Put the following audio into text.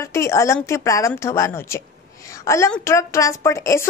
અલંગથી પ્રારંભ થવાનો છે. Alang truck transport.